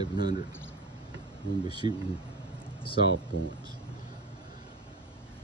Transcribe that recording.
700. I'm gonna be shooting soft points.